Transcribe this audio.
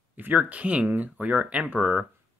If you're king or you're emperor,